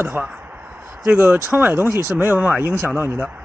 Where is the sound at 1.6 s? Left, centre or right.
Right.